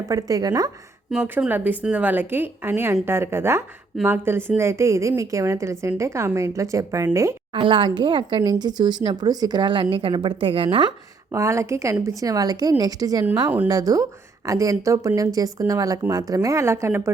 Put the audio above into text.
కనపడితే గన మోక్షం లభిస్తుంది వాళ్ళకి అని అంటారు కదా. మాకు తెలిసిందైతే ఇది. మీకు ఏమైనా తెలిసింటే కామెంట్లో చెప్పండి. అలాగే అక్కడి నుంచి చూసినప్పుడు శిఖరాలు అన్నీ కనపడితే గన వాళ్ళకి కనిపించిన వాళ్ళకి నెక్స్ట్ జన్మ ఉండదు. అది ఎంతో పుణ్యం చేసుకున్న వాళ్ళకి మాత్రమే అలా.